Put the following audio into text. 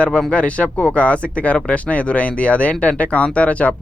సందర్భంగా రిషబ్కు ఒక ఆసక్తికర ప్రశ్న ఎదురైంది. అదేంటంటే కాంతార చాప్టర్.